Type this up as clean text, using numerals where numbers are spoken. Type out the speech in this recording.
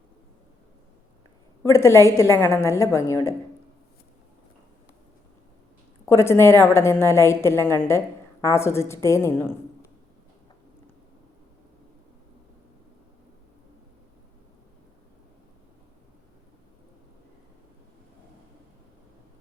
ഇവിടുത്തെ ലൈറ്റെല്ലാം കാണാൻ നല്ല ഭംഗിയുണ്ട്. കുറച്ച് നേരം അവിടെ നിന്ന് ലൈറ്റെല്ലാം കണ്ട് ആസ്വദിച്ചിട്ടേ നിന്നു.